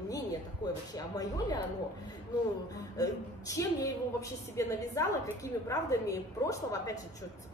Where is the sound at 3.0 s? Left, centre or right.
Centre.